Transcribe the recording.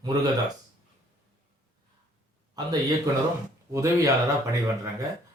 முருகதாஸ் அந்த இயக்குனரும் உதவியாளராக பணி பண்ணுறாங்க.